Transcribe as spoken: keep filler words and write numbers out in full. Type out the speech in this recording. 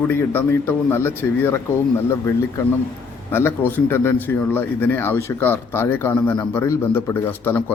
കൂടി ഇടനീട്ടവും നല്ല ചെവിയിറക്കവും നല്ല വെള്ളിക്കണ്ണും നല്ല ക്രോസിംഗ് ടെൻഡൻസിയുള്ള ഇതിനെ ആവശ്യക്കാർ താഴെ കാണുന്ന നമ്പറിൽ ബന്ധപ്പെടുക. സ്ഥലം.